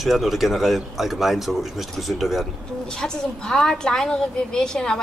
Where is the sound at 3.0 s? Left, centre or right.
Centre.